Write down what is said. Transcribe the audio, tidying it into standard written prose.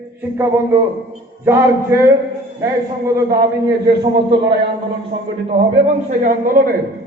শিক্ষাবন্ধু, যার যে ন্যায়সঙ্গত দাবি নিয়ে যে সমস্ত লড়াই আন্দোলন সংগঠিত হবে এবং সেই আন্দোলনের।